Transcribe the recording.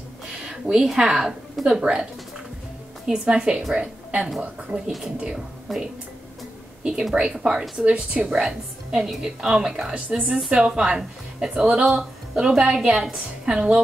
We have the bread. He's my favorite, and look what he can do. Wait, he can break apart. So there's two breads, and you get, oh my gosh, this is so fun. It's a little baguette, kind of low.